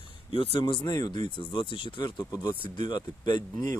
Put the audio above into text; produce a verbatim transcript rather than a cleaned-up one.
І оце ми з нею, дивіться, з двадцять четвертого по двадцять дев'яте, п'ять днів.